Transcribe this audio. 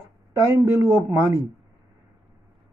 Time value of money.